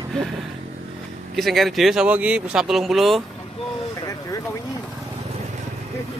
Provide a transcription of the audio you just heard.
Iki sing keri dhewe sapa iki? Pusat 30. Sing keri dhewe kok wingi.